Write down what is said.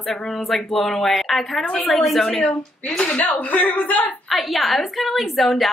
Everyone was like blown away. I kind of was like zoning. Too. We didn't even know it was us. I was kind of like zoned